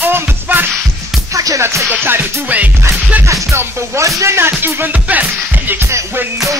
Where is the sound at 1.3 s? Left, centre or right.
Right.